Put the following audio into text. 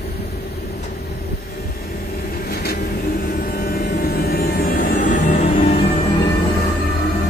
(no speech)